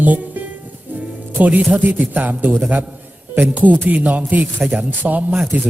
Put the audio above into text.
มุก คู่นี้เท่าที่ติดตามดูนะครับ เป็นคู่พี่น้องที่ขยันซ้อมมากที่สุด